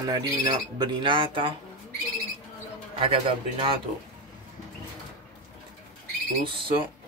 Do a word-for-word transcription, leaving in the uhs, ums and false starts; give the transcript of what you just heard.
Canarina brinata, agata brinato rosso.